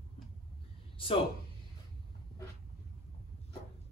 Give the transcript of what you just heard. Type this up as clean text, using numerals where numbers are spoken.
So.